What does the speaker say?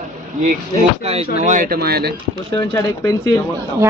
ये एक स्मोक का एक नवा आइटम आया है। वो 7 शॉट एक पेंसिल।